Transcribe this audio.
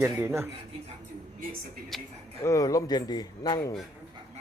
เย็นดีนะ เออร่มเย็นดี นั่ง